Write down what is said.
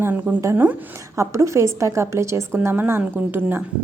అనుకుంటాను. అప్పుడు face pack apply చేసుకుందామని అనుకుంటున్నా.